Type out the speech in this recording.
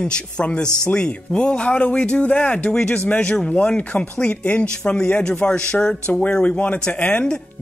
Inch from this sleeve. Well, how do we do that? Do we just measure one complete inch from the edge of our shirt to where we want it to end?